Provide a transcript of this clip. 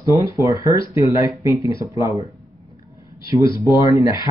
Known for her still life paintings of flowers. She was born in a